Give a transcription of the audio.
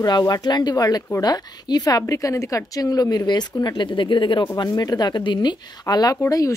రావు. అట్లాంటి వాళ్ళకి కూడా ఈ ఫ్యాబ్రిక్ అనేది కట్ చెంగులో మీరు వేసుకున్నట్లయితే దగ్గర దగ్గర ఒక 1 మీటర్ దాకా దీన్ని అలా కూడా యూజ్.